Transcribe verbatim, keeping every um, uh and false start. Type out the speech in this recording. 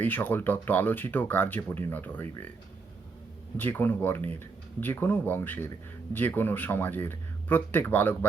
এই সকল তত্ত্ব আলোচিত ও কার্যে পরিণত হইবে। যে কোনো বর্ণের, যে কোনো বংশের, যে কোনো সমাজের প্রত্যেক বালক।